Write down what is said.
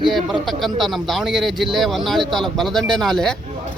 ಬರತಕ್ಕಂಥ ನಮ್ಮ ದಾವಣಗೆರೆ ಜಿಲ್ಲೆ ಹೊನ್ನಾಳಿ ತಾಲೂಕು ಬಲದಂಡೆ ನಾಲೆ.